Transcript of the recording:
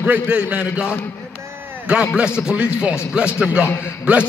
Great day, man of God. God bless the police force. Bless them, God. Bless.